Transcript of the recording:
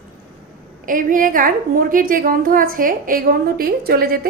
এই ভিনেগার মুরগির যে গন্ধ আছে এই গন্ধটি চলে যেতে।